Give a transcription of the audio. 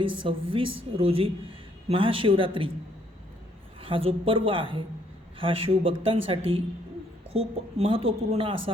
26 रोजी महाशिवरात्री हा जो पर्व आहे हा शिवभक्तांसाठी खूप महत्त्वपूर्ण असा.